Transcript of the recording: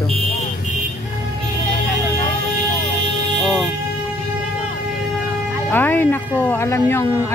Oh. Ay, nako, alam niyo ang